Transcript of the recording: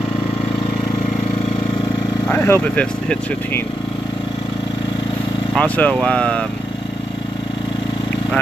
I hope it hits 15. Also, I